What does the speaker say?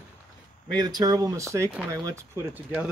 Made a terrible mistake when I went to put it together.